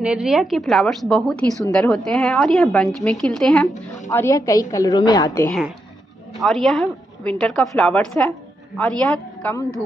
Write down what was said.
नेरिया के फ्लावर्स बहुत ही सुंदर होते हैं और यह बंच में खिलते हैं और यह कई कलरों में आते हैं और यह विंटर का फ्लावर्स है और यह कम धूप।